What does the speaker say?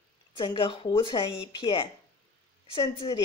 整个糊成一片，甚至。